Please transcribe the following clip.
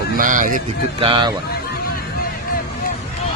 มนาเฮ็ดที่กุดกาวะ